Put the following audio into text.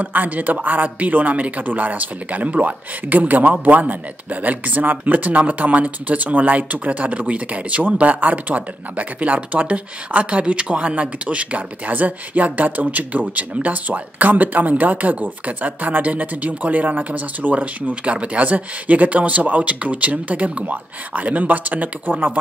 1.4 ቢሊዮን አሜሪካ ዶላር ያስፈልጋልም ብለዋል። ግምገማው በዋናነት በበልግ ዝናብ ምርትና ምርታማነቱን ተጽዕኖ ላይ ትኩረት አድርጎ እየተካሄደ ሲሆን፣ በአርብቶ አደርና በከፊል አርብቶ አደር አካባቢዎች ከውሃና ግጦሽ ጋር በተያያዘ ያጋጠሙ ችግሮችንም ዳስሷል። ከአንበጣ መንጋ፣ ከጎርፍ፣ ከጸጥታና ደህንነት እንዲሁም ኮሌራና ከመሳሰሉ ወረርሽኞች ጋር በተያያዘ የገጠሙ ሰብአዊ ችግሮችንም ተገምግመዋል። ዓለምን ባስጨነቀ የኮሮና